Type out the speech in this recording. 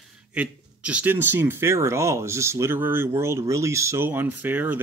It just didn't seem fair at all. Is this literary world really so unfair?